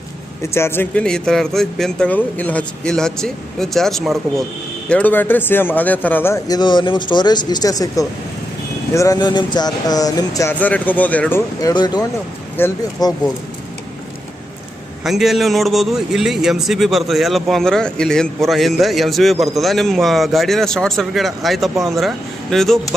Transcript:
ಈ charging pin ಈ ಥರ ಇರ್ತದೆ. ಈ ಪಿನ್ ತೆಗೆದು ಇಲ್ಲಿ ಹಚ್ಚಿ ನೀವು ಚಾರ್ಜ್ ಮಾಡ್ಕೋಬೋದು. ಎರಡು ಬ್ಯಾಟ್ರಿ ಸೇಮ್ ಅದೇ ಥರ ಅದ. ಇದು ನಿಮಗೆ ಸ್ಟೋರೇಜ್ ಇಷ್ಟೇ ಸಿಗ್ತದೆ. ಇದ್ರಾಗ ನೀವು ನಿಮ್ಮ ಚಾರ್ಜರ್ ಇಟ್ಕೋಬೋದು. ಎರಡು ಎರಡು ಇಟ್ಕೊಂಡು ನೀವು ಎಲ್ಲಿ ಭೀ ಹೋಗ್ಬೋದು. ಹಾಗೆ ಇಲ್ಲಿ ನೀವು ನೋಡ್ಬೋದು, ಇಲ್ಲಿ MCB ಬರ್ತದೆ. ಎಲ್ಲಪ್ಪ ಅಂದ್ರೆ ಇಲ್ಲಿ ಹಿಂದೆ, ಪೂರಾ ಹಿಂದೆ MCB ಬರ್ತದೆ. ನಿಮ್ಮ ಗಾಡಿನ ಶಾರ್ಟ್ ಸರ್ಕ್ಯೂಟ್ ಆಯ್ತಪ್ಪ ಅಂದ್ರೆ ನೀವು ಇದು.